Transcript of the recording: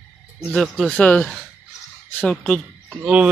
Dakle, sad sam kod ove.